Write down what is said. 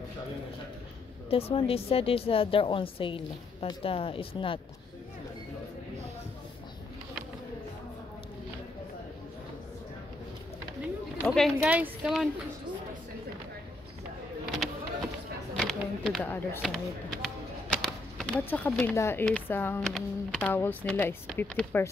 This one they said is they're on sale, but it's not. Okay, guys, come on. I'm going to the other side. But sa kabila is ang towels nila is 50%